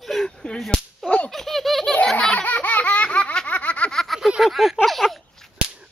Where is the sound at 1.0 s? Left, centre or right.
Left.